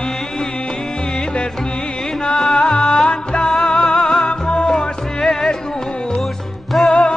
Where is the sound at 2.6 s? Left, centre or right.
Left.